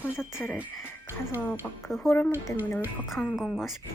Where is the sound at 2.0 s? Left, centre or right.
Centre.